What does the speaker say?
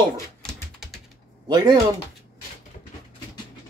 Over. Lay down.